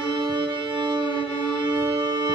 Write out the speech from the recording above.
(no speech)